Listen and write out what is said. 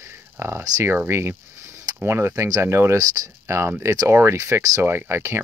CRV. One of the things I noticed, it's already fixed, so I can't